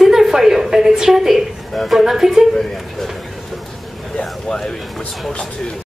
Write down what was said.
Dinner for you when it's ready. Bon appetit. Yeah, well, I mean, we're supposed to.